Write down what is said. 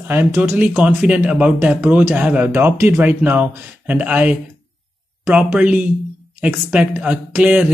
I am totally confident about the approach I have adopted right now, and I properly expect a clear